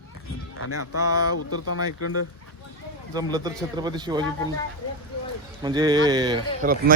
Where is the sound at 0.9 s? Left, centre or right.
Centre.